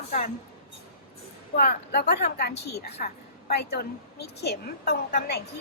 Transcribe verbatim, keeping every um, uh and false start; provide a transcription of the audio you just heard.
การ ว่าแล้วก็ทำการฉีดอะค่ะ ไปจนมิดเข็มตรงตำแหน่งที่